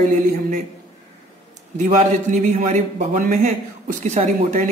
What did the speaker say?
ले ली हमने। दीवार जितनी भी हमारी भवन में है उसकी सारी मोटाई।